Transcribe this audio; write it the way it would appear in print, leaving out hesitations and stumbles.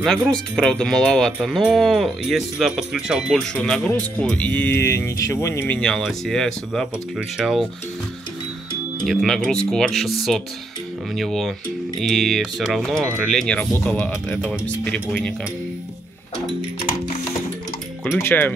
Нагрузки, правда, маловато, но я сюда подключал большую нагрузку, и ничего не менялось. Я сюда подключал, нет, нагрузку ватт 600 в него, и все равно реле не работало от этого бесперебойника. Включаем.